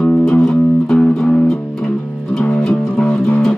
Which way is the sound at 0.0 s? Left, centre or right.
Centre.